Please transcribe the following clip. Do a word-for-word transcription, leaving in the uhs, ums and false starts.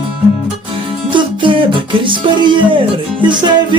До тебе крізь бар'єри і.